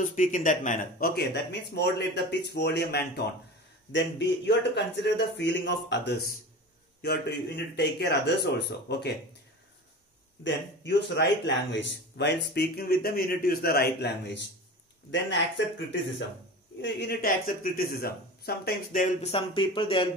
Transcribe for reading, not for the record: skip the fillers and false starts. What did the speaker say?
Speak in that manner. Okay, that means modulate the pitch, volume and tone. Then you have to consider the feeling of others. You need to take care others also. Okay. Then use right language. While speaking with them, you need to use the right language. Then accept criticism. You need to accept criticism. Sometimes there will be some people, they will